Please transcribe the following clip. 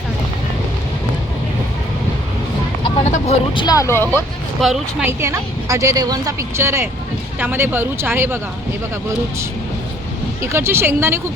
आपण आता भरूचला आलो आहोत. भरूच माहिती आहे ना? अजय देवगणचा पिक्चर आहे, त्यामध्ये भरूच आहे. बघा, हे बघा भरूच. इकडचे शेंगदाणे खूप.